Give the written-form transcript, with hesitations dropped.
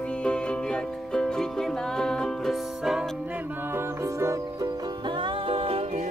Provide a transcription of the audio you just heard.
Vím jak, vždyť nemám prsa, nemám zrak, mám.